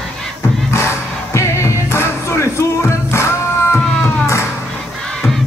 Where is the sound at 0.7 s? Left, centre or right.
Left.